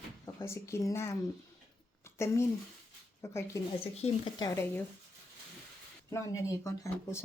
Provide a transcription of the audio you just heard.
ก็ค่อยสิกินน้ำวิตามิน ก็ค่อยกินไอศครีมเขาเจ้าได้อยู่ นอนอยู่นี่ก่อนค่ะผู้